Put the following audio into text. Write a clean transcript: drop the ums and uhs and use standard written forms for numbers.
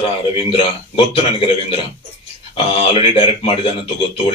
ರವೀಂದ್ರ ಗೊತ್ತು ನನಗೆ. Ravindra already direct ಮಾಡಿದಾನಂತ ಗೊತ್ತು.